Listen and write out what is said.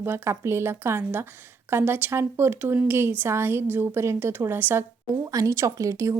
उभा कापलेला कांदा. कांदा छान परतून घ्यायचा आहे जोपर्यंत थोडासा आणि चॉकलेटी.